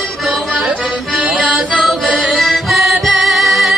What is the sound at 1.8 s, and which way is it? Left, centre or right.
Music, centre.